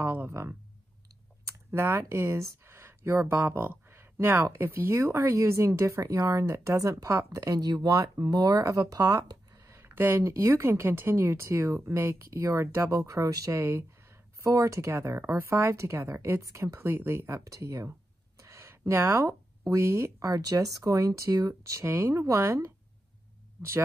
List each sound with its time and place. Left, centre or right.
0.0 s a sound: right
1.4 s speech: right
9.8 s speech: right
13.5 s speech: right
16.3 s speech: right
16.7 s speech: right
17.6 s speech: right
18.4 s a sound: right
19.7 s speech: right
21.8 s speech: right